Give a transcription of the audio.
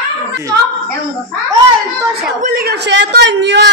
এই, তোর সব ভুলে গেছে, তুই নিও।